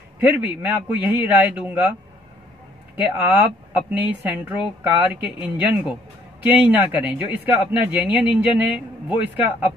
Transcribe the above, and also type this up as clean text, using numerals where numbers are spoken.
फिर भी मैं आपको यही राय दूंगा कि आप अपनी सेंट्रो कार के इंजन को चेंज ना करें। जो इसका अपना जेन्युइन इंजन है वो इसका।